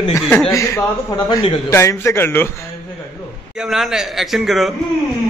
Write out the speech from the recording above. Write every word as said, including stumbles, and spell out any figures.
जैसी बात हो फटाफट निकल जाओ, टाइम से कर लो, टाइम से कर लो। अमरान एक्शन करो।